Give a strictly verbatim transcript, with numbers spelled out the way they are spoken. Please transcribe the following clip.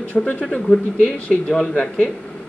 ছোট ছোট ঘটিতে সেই জল রাখে।